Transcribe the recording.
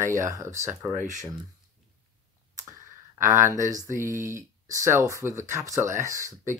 Layer of separation. And there's the self with the capital S, the big